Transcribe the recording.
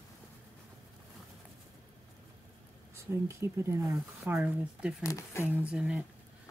So we can keep it in our car with different things in it.